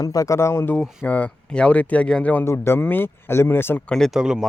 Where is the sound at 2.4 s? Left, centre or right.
Left.